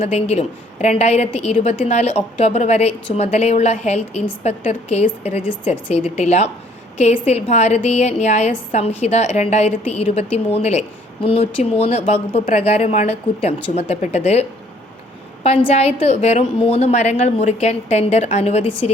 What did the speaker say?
തെങ്കിലും 2024 October വരെ ചുമതലയുള്ള health inspector case register ചെയ്തിട്ടില്ല. കേസിൽ ഭാരതീയ ന്യായ സംഹിത 2023-ലെ 303 വകുപ്പ് പ്രകാരമാണ് കുറ്റം ചുമത്തപ്പെട്ടത്. പഞ്ചായത്ത് വെറും 3 മരങ്ങൾ മുറിക്കാൻ ടെൻഡർ അനുവദിച്ചിരിക്കുന്നു.